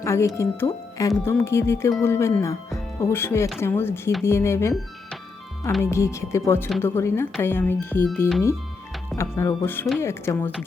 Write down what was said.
আগে কিন্তু একদম ঘি দিতে ভুলবেন না, অবশ্যই এক চামচ ঘি দিয়ে নেবেন। আমি ঘি খেতে পছন্দ করি না, তাই আমি ঘি দিইনি। আপনারা অবশ্যই এক চামচ।